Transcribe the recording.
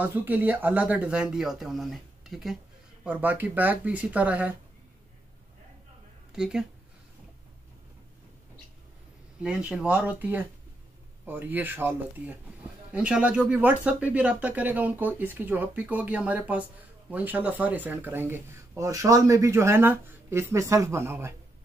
बाजू के लिए अलग डिज़ाइन दिए होते हैं उन्होंने, ठीक है। और बाकी बैग भी इसी तरह है, ठीक है। प्लेन शलवार होती है और ये शॉल होती है। इंशाल्लाह जो भी व्हाट्सएप पे भी रब्ता करेगा उनको इसकी जो पिक होगी हमारे पास वो इंशाल्लाह सारे सेंड कराएंगे। और शॉल में भी जो है ना इसमें सेल्फ बना हुआ है।